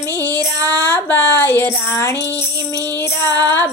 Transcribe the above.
Mirabai, Rani Meera.